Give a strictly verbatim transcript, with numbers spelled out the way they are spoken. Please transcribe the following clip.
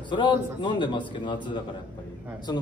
それは飲んでますけど、夏だからやっぱり。はい。その。